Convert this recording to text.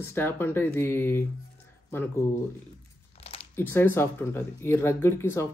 Stop అంటే ఇది మనకు ఇటు సైడ్ సాఫ్ట్ ఉంటుంది, ఈ రగ్గడ్కి సాఫ్ట్.